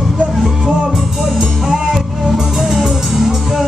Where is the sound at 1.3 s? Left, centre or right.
Centre.